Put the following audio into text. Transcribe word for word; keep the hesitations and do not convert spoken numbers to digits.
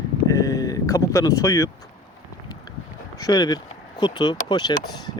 E, kabuklarını soyup şöyle bir kutu, poşet.